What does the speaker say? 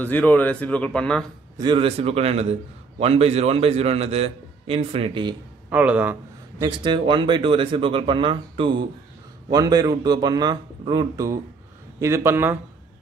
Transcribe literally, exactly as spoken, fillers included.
ஜீரோட reciprocal பண்ணால் zero reciprocal என்னது? One by zero. One by zero என்னது? இன்ஃபினிட்டி. அவ்வளோதான். Next one by two reciprocal பண்ணால் two, one by root two பண்ணால் root two, இது பண்ணால்.